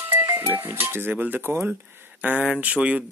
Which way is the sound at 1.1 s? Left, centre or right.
Right.